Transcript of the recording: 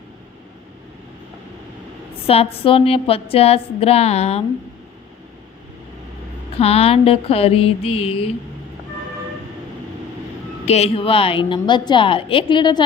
750 ગ્રામ ખાંડ ખરીદી કહેવાય. Number 4, 1 litre.